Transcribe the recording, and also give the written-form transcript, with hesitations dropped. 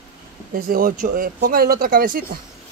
Ese 8, póngale la otra cabecita.